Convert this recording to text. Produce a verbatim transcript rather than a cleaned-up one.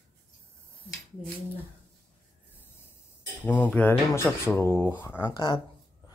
Biarin lah. Ini mau biarin masa suruh angkat.